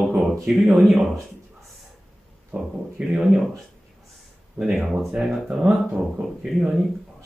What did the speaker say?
くを切るように下ろしていきます。遠くを切るように下ろしていきます。胸が持ち上がったまま遠くを切るように下ろ